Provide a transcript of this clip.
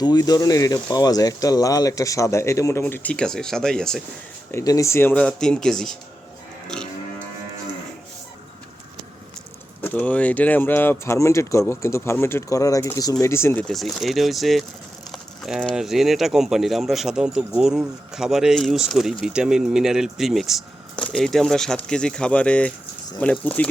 দুই ধরনের এটা পাওয়া যায়, একটা লাল একটা সাদা। এটা মোটামুটি ঠিক আছে, সাদাই আছে। এটা নিচ্ছি আমরা 3 কেজি। তো এটারে আমরা ফার্মেন্টেড করব, কিন্তু ফার্মেন্টেড করার আগে কিছু মেডিসিন দিতেছি। এইটা হচ্ছে রেনেটা কোম্পানির। আমরা সাধারণত গরুর খাবারে ইউজ করি vitamin mineral premix. এইটা আমরা 7 কেজি খাবারে, মানে প্রতি